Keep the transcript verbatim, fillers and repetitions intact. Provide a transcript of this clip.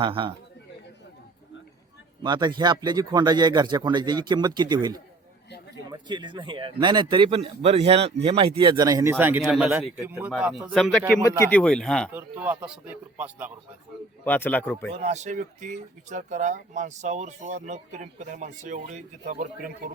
हा हा मग आता ह्या आपल्या जी खोंडा जी आहे घरच्या खोंडाची, त्याची किंमत किती होईल? किंमत केलीच नाही. नाही नाही तरी पण बरं, ह्या हे माहिती आहे जरा, ह्यांनी सांगितलं मला. किंमत आता जर विकाय समजा किंमत म्हणला, किती होईल? हा. तर तो आता सध्या एक पाच लाख रुपये. पाच लाख रुपये. पण असे व्यक्ती विचार करा, माणसावर सुद्धा न प्रेम करणारे माणसं एवढे जिथाभर प्रेम करून.